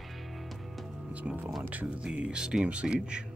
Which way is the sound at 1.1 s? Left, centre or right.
Right.